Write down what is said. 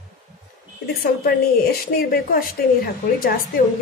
ಇದಕ್ಕೆ ಸ್ವಲ್ಪ ಎಷ್ಟು ನೀರು ಬೇಕೋ ಅಷ್ಟೇ ನೀರು ಹಾಕ್ಕೊಳ್ಳಿ, ಜಾಸ್ತಿ.